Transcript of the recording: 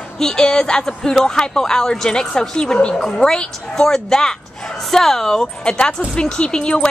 He is, as a poodle, hypoallergenic, so he would be great for that. So, if that's what's been keeping you away